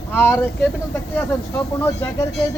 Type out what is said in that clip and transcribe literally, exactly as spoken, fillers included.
আর cabinet দেখতে আছেন, সম্পূর্ণ জ্যাকের কেবিন।